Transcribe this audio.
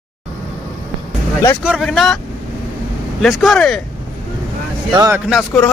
Lai skur phi khynnah? Lai skur e? Khynnah skur.